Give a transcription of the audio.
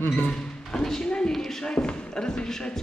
А начинали разрешать.